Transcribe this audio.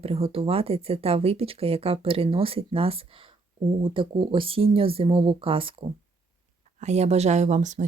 Приготувати. Це та випічка, яка переносить нас у таку осінньо-зимову казку. А я бажаю вам смачного.